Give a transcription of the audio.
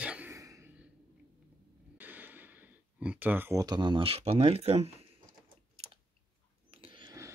Итак, вот она, наша панелька.